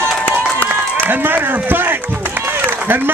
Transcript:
And matter of fact,